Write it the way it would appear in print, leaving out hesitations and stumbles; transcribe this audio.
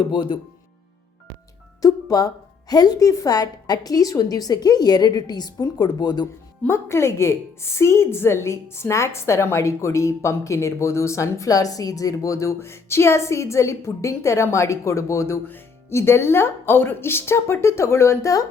ಕೊಡ್ಬೋದು. ತುಪ್ಪ, healthy fat at least ಒಂದು ದಿವಸಕ್ಕೆ 2 ಟೀ ಸ್ಪೂನ್ ಕೊಡ್ಬೋದು. ಮಕ್ಕಳಿಗೆ ಸೀಡ್ಸಲ್ಲಿ ಸ್ನ್ಯಾಕ್ಸ್ ಥರ ಮಾಡಿಕೊಡಿ. ಪಂಪ್ಕಿನ್ ಇರ್ಬೋದು, ಸನ್ಫ್ಲವರ್ ಸೀಡ್ಸ್ ಇರ್ಬೋದು, ಚಿಯಾ ಸೀಡ್ಸಲ್ಲಿ ಪುಡ್ಡಿಂಗ್ ಥರ ಮಾಡಿ ಕೊಡ್ಬೋದು. ಇದೆಲ್ಲ ಅವರು ಇಷ್ಟಪಟ್ಟು ತಗೊಳ್ಳುವಂಥ.